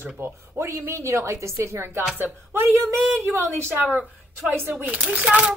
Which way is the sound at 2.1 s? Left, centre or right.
Right.